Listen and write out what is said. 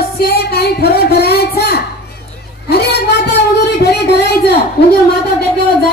से काई ठरो ठरायचा। हर एक बात उंदुरी ठरी ठरायचं। उंदूर मातो टेके जाय।